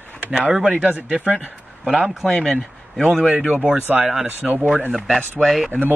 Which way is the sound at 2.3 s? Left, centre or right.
Centre.